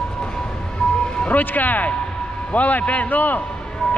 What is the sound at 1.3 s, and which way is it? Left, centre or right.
A man's voice, left.